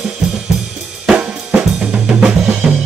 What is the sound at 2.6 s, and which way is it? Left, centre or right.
Music, centre.